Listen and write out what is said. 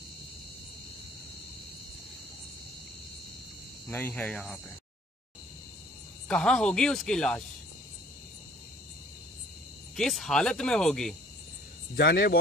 नहीं है यहाँ पे। कहाँ होगी उसकी लाश? किस हालत में होगी? जाने।